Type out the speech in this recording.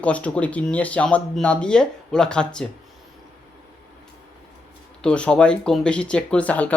কষ্ট করে কিনে নিয়ে এসছি, আমার না দিয়ে ওরা খাচ্ছে। তো সবাই কম বেশি চেক করেছে হালকা।